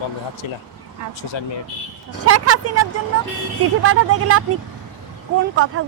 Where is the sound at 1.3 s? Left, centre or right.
Left.